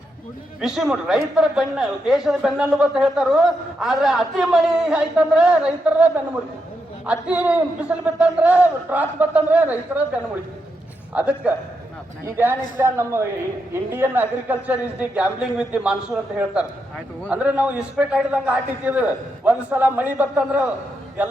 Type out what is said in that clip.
ಬಿಸಿ ಮುಡಿ ರೈತರ ಬೆನ್ನ ದೇಶದ ಬೆನ್ನೆಲುಬು ಅಂತ ಹೇಳ್ತಾರು. ಆದ್ರೆ ಅತಿ ಮಳಿ ಆಯ್ತಂದ್ರೆ ರೈತರ ಬೆನ್ನು ಮುರಿತಿ, ಅತಿ ಬಿಸಿಲು ಬಿತ್ತಂದ್ರೆ, ಡ್ರಾಟ್ ಬತ್ತಂದ್ರೆ ರೈತರ ಬೆನ್ನು ಮುರಿತಿ. ಅದಕ್ಕ ಈಗ ಏನೈತಿಲ್ಲ, ನಮ್ಮ Indian agriculture is the gambling with the monsoon ಅಂತ ಹೇಳ್ತಾರೆ. ಅಂದ್ರೆ ನಾವು ಇಸ್ಪೇಟ್ ಆಡಿದಂಗ ಆಟ ಐತಿ. ಒಂದ್ಸಲ ಮಳಿ ಬತ್ತಂದ್ರ.